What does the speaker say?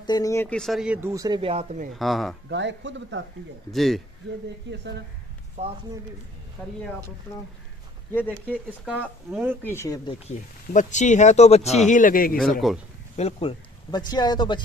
नहीं है कि सर ये दूसरे ब्यात में है। हाँ हाँ। गाय खुद बताती है जी। ये देखिए सर, पास में भी करिए आप अपना, ये देखिए इसका मुंह की शेप देखिए, बच्ची है तो बच्ची ही लगेगी। बिल्कुल बिल्कुल, बच्ची आए तो बच्ची।